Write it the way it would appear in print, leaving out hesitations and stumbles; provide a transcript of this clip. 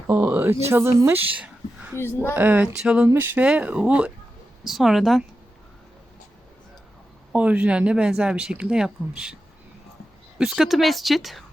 O çalınmış. Yüzünden. Evet, çalınmış ve bu sonradan orijinaline benzer bir şekilde yapılmış. Üst katı mescit.